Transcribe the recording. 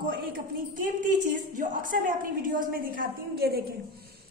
एक अपनी कीमती चीज़ जो अक्सर मैं अपनी वीडियोस में दिखाती हूँ, ये देखें।